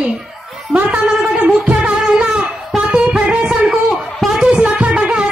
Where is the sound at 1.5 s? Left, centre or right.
Right.